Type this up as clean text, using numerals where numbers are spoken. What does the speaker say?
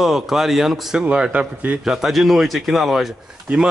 Clareando com o celular, tá? Porque já tá de noite aqui na loja. E, mano,